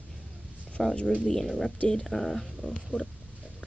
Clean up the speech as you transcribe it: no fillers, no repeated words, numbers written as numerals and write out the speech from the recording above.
Before I was rudely interrupted, oh, hold up.